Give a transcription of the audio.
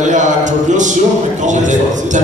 Yeah, I introduce you. I comment J'étais.